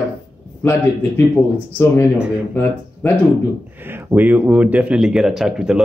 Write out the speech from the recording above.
Flooded the people with so many of them, but that will do. We will definitely get attacked with a lot.